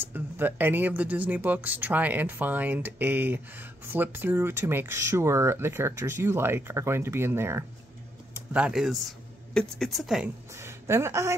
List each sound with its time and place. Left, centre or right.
0.1 s speech: right
9.5 s speech: centre
9.8 s a woman's voice: centre
10.5 s a woman's voice: right